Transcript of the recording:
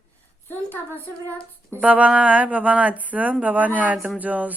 Suyun tabası biraz. Babana ver, baban açsın. Baban yardımcı olsun.